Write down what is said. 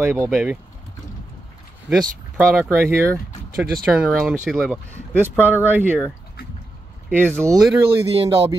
Label, baby. This product right here, just turn it around, let me see the label. This product right here is literally the end-all be.